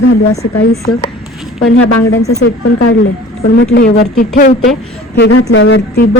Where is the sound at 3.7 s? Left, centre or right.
Left.